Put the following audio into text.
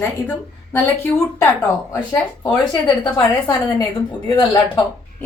ഇതും നല്ല ക്യൂട്ടാട്ടോ. പക്ഷെ പോളിഷ് ചെയ്തെടുത്ത പഴയ സാധനം തന്നെ, ഇതും പുതിയതല്ല കേട്ടോ.